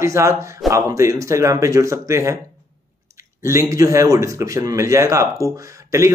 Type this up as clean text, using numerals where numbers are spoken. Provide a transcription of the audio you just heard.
ही साथ आप हमसे इंस्टाग्राम पे जुड़ सकते हैं, लिंक जो है वो डिस्क्रिप्शन में मिल जाएगा आपको। टेलीग्राम।